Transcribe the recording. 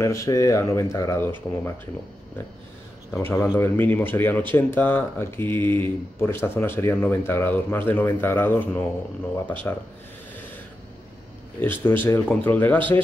Ponerse a 90 grados como máximo, ¿eh? Estamos hablando que el mínimo serían 80, aquí por esta zona serían 90 grados, más de 90 grados no va a pasar. Esto es el control de gases.